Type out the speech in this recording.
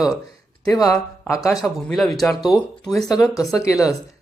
तेव्हा आकाश हा भूमीला विचारतो, तू हे सगळं कसं केलंस?